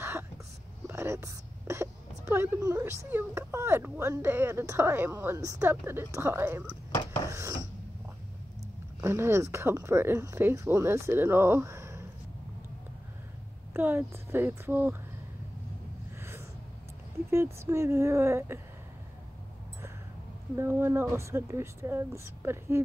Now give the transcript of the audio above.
Attacks, but it's by the mercy of God, one day at a time, one step at a time. And His comfort and faithfulness in it all. God's faithful. He gets me through it. No one else understands, but He